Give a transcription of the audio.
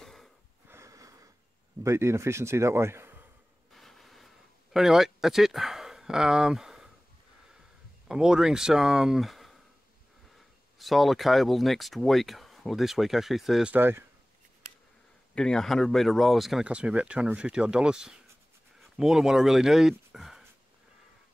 Beat the inefficiency that way. So anyway, that's it. I'm ordering some solar cable next week, or this week actually, Thursday. Getting a 100-metre roll is going to cost me about 250 odd dollars. More than what I really need.